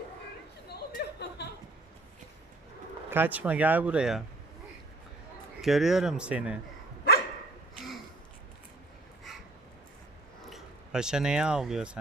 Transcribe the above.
Kaçma, gel buraya. Görüyorum seni. Paşa neye avlıyor sen?